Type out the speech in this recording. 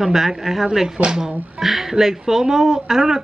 Come back, I have like FOMO. Like FOMO, I don't know if